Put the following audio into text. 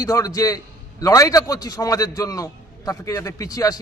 ধর যে লড়াইটা করছি সমাজের জন্য, তা থেকে যাতে পিছিয়ে আসি।